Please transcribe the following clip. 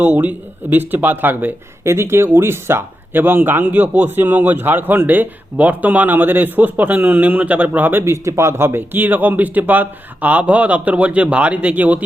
বৃষ্টিপাত থাকবে। এদিকে উড়িষ্যা এবং গাঙ্গেয় পশ্চিমবঙ্গ, ঝাড়খণ্ডে বর্তমান আমাদের এই সুস্পষ্ট নিম্নচাপের প্রভাবে বৃষ্টিপাত হবে। কী রকম বৃষ্টিপাত? আবহাওয়া দপ্তর বলছে ভারী থেকে অতি